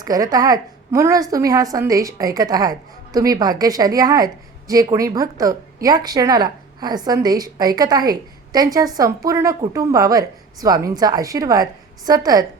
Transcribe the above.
करत आहात, म्हणूनच तुम्ही हा संदेश ऐकत आहात. तुम्ही भाग्यशाली आहात. जे कोणी भक्त या क्षणाला हा संदेश ऐकत आहे, त्यांच्या संपूर्ण कुटुंबावर स्वामींचा आशीर्वाद सतत.